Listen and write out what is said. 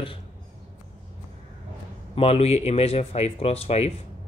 मान लो ये इमेज है 5 × 5।